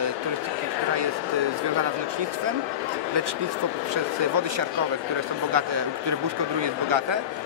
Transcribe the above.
Turystyki, która jest związana z lecznictwem. Lecznictwo poprzez wody siarkowe, które są bogate, które Busko-Zdrój jest bogate.